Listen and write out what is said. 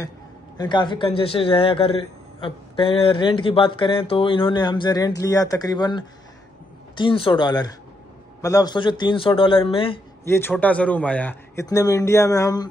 काफ़ी कंजेस्टेड है। अगर रेंट की बात करें तो इन्होंने हमसे रेंट लिया तकरीबन $300। मतलब सोचो $300 में ये छोटा सा रूम आया। इतने में इंडिया में हम